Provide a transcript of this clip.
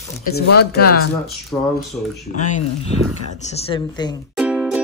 It's vodka. It's not strong soju. I know. God, it's the same thing.